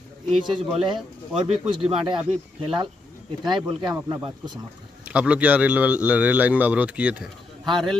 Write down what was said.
ये चीज़ बोले हैं। और भी कुछ डिमांड है, अभी फिलहाल इतना ही बोल के हम अपना बात को समाप्त करते हैं। आप लोग क्या रेल लाइन में अवरोध किए थे? हाँ, रेल।